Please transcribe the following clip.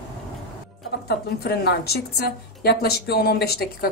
Kabak tatlım fırından çıktı. Yaklaşık bir 10-15 dakika.